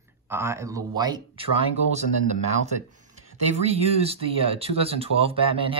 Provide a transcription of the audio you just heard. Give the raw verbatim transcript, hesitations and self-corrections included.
Uh, the white triangles and then the mouth. It, they've reused the uh, two thousand twelve Batman.